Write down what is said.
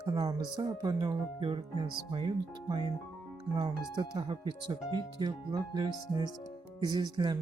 Kanalımıza abone olup yorum yazmayı unutmayın. Kanalımızda daha birçok video bulabilirsiniz. Bizi izlemeye